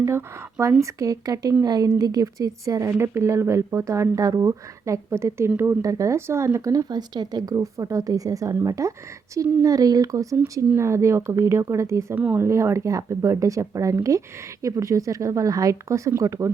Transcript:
And once cake cutting అయింది, gifts ఇచ్చారంటే పిల్లలు వెళ్ళిపోతూ ఉంటారు, లేకపోతే తింటూ ఉంటారు కదా. సో అందుకని ఫస్ట్ అయితే గ్రూప్ ఫోటో తీసేసాం అనమాట. చిన్న రీల్ కోసం చిన్నది ఒక వీడియో కూడా తీసాము, ఓన్లీ వాడికి హ్యాపీ బర్త్డే చెప్పడానికి. ఇప్పుడు చూసారు కదా, వాళ్ళ హైట్ కోసం కొట్టుకుంటున్నారు.